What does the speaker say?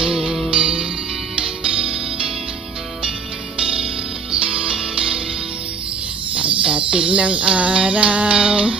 Pagdating ng araw,